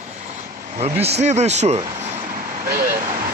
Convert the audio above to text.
Объясни, да и все.